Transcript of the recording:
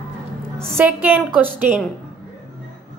Second question.